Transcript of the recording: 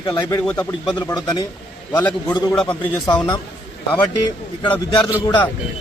ఇక్కడ లైబ్రరీకి పోతేప్పుడు ఇబ్బందులు పడొద్దని వాళ్లకు గొడుగు కూడా పంపిణీ చేస్తా ఉన్నాం. కాబట్టి ఇక్కడ విద్యార్థులు కూడా.